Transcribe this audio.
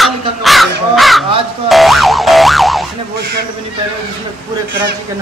लिखा कमाल। और आज तो इसने वो शर्ट भी नहीं पहनी जिसमें पूरे कराची के।